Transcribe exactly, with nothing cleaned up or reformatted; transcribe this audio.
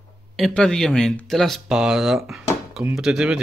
E praticamente la spada, come potete vedere,